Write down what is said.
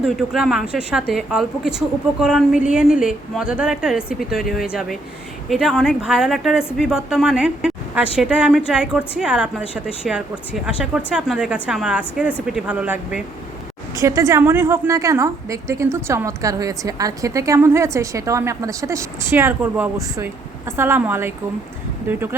দুই টুকরা মাংসের সাথে অল্প কিছু উপকরণ মিলিয়ে নিলে মজাদার একটা রেসিপি তৈরি হয়ে যাবে। এটা অনেক ভাইরাল একটা রেসিপি বর্তমানে, আর সেটাই আমি ট্রাই করছি আর আপনাদের সাথে শেয়ার করছি। আশা করছি আপনাদের কাছে আমার আজকের রেসিপিটি ভালো লাগবে। খেতে যেমনই হোক না কেন দেখতে কিন্তু চমৎকার হয়েছে, আর খেতে কেমন হয়েছে সেটাও আমি আপনাদের সাথে শেয়ার করব অবশ্যই। আসসালামু আলাইকুম। দুই টুকরা।